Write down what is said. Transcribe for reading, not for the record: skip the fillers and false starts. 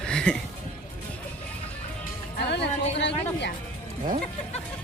હે?